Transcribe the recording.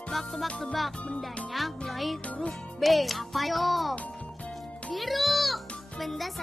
Tebak, tebak, tebak. Bendanya mulai huruf B. Apa yo? Biru. Benda.